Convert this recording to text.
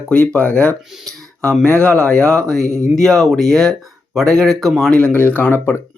குறிப்பாக மேகாலயா இந்தியாவுடைய வடகிழக்கு மாநிலங்களில் காணப்படும்.